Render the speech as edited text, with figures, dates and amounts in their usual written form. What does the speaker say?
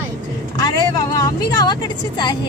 अरे बाबा, आम्ही गावाकडचीच आहे.